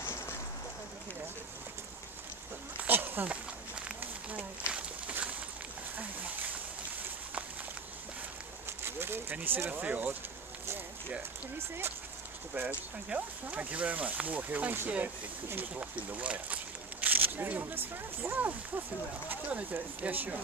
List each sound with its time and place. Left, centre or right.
2.9 s a sound: right
4.0 s a sound: right
8.8 s a sound: right
9.3 s speech: right
9.7 s speech: right
11.5 s speech: right
12.6 s speech: right
13.1 s speech: right
15.8 s speech: right
17.0 s speech: right